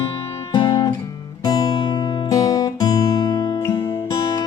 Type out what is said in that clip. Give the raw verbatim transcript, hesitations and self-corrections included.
(no speech)